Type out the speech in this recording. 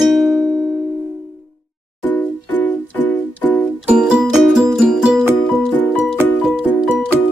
(no speech)